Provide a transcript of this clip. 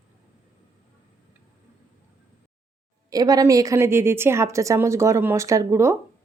এবার আমি এখানে দিয়ে দিচ্ছি হাফ চা চামচ গরম মশলার গুঁড়ো।